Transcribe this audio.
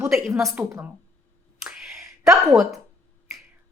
Буде і в наступному. Так от.